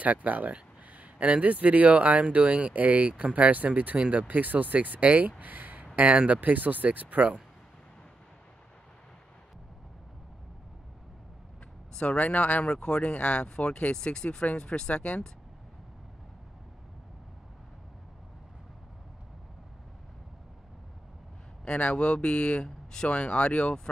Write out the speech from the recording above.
TechValor. And in this video, I'm doing a comparison between the Pixel 6a and the Pixel 6 Pro. So right now I am recording at 4K 60 frames per second. And I will be showing audio